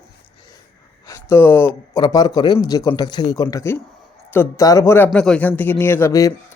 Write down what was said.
তো ওরা পার করে যে কন্ট্যাক্ট থেকে ওই কন্ট্যাক্টেই। তো তারপরে আপনাকে ওইখান থেকে নিয়ে যাবে।